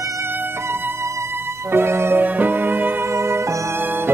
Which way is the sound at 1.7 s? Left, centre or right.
Right.